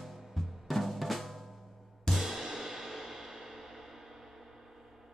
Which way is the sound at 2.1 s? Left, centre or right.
Centre.